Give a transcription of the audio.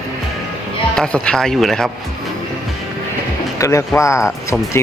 ตั้งศรัทธาอยู่นะครับ ก็เรียกว่าสมจริง